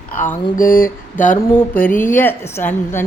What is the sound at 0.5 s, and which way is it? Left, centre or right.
Mantra, left.